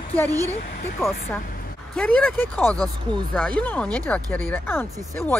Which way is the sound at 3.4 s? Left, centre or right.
Centre.